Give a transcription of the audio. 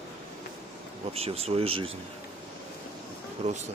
Вообще в своей жизни. Просто.